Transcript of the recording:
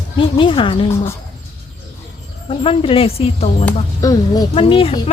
มีหาหนึ่งบ่มันเป็นเลขสี่ตัวมันบ่ อืมเลข มันมี